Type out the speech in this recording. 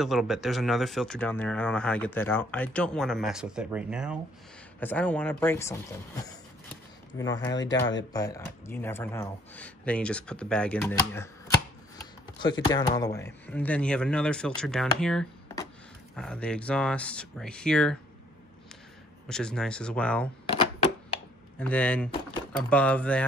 A little bit. There's another filter down there. I don't know how to get that out. I don't want to mess with it right now because I don't want to break something. Even though I highly doubt it, but you never know. Then you just put the bag in, then you click it down all the way. And then you have another filter down here, the exhaust right here, which is nice as well. And then above that,